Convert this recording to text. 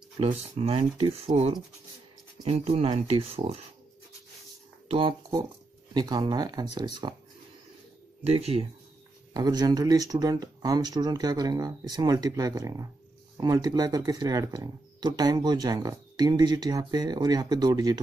plus 94 into 94। तो आपको निकालना है आंसर इसका। देखिए अगर जनरली स्टूडेंट, आम स्टूडेंट क्या करेगा, इसे मल्टीप्लाई करेगा, मल्टीप्लाई करके फिर ऐड करेंगे तो टाइम बहुत जाएगा। 3 डिजिट यहाँ पे है और यहाँ पे 2 डिजिट।